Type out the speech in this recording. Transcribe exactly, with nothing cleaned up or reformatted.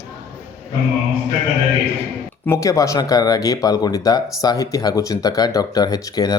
ತಮ್ಮ ಮಸ್ತಕದಲ್ಲಿ. ಮುಖ್ಯ ಭಾಷಣಕಾರರಾಗಿ ಪಾಲ್ಗೊಂಡಿದ್ದ ಸಾಹಿತಿ ಹಾಗೂ ಚಿಂತಕ doctor H K.